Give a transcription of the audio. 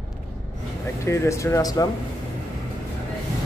একটি রেস্টুরেন্টে আসলাম।